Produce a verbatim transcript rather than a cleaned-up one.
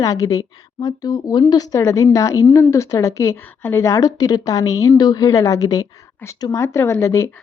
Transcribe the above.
ಲಾಗಿದೆ ಮತ್ತು ಒಂದು ಸ್ಥಳದಿಂದ ಇನ್ನೊಂದು ಸ್ಥಳಕ್ಕೆ ಅಲೆದಾಡುತ್ತಿರುತ್ತಾನೆ ಎಂದು ಹೇಳಲಾಗಿದೆ. ಅಷ್ಟು ಮಾತ್ರವಲ್ಲದೆ.